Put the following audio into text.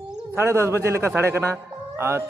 10:30 ᱵᱟᱡᱮ ᱞᱮᱠᱟ ᱥᱟᱰᱮ ᱠᱟᱱᱟ᱾ ᱟᱨ